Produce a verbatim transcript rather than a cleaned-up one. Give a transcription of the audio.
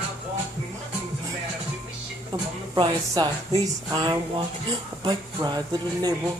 On the bright side, at least I walk a bike ride to the neighborhood.